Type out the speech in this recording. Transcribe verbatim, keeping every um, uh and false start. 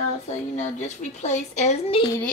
So, you know, just replace as needed.